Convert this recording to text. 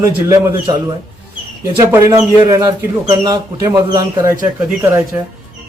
जिल्ह्यामध्ये चालू आहे. याचा परिणाम हे राहणार की लोकांना कुठे मतदान करायचं आहे, कधी करायचं आहे.